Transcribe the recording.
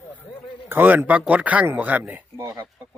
เขาเอิ้นปลากดคั่งบ่ครับนี่ บ่ครับ